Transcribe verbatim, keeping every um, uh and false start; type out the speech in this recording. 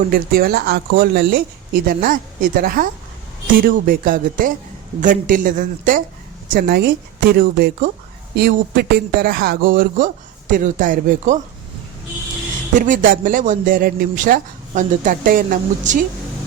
ಕೊಂಡಿರ್ತೀವಲ್ಲ, ಆ ಕೋಲ್ನಲ್ಲಿ ಇದನ್ನು ಈ ತರಹ ತಿರುಗಬೇಕಾಗುತ್ತೆ. ಗಂಟಿಲ್ಲದಂತೆ ಚೆನ್ನಾಗಿ ತಿರುಗಬೇಕು. ಈ ಉಪ್ಪಿಟ್ಟಿನ ತರಹ ಆಗೋವರೆಗೂ ತಿರುಗ್ತಾ ಇರಬೇಕು. ತಿರುವಿದ್ದಾದಮೇಲೆ ಒಂದೆರಡು ನಿಮಿಷ ಒಂದು ತಟ್ಟೆಯನ್ನು ಮುಚ್ಚಿ.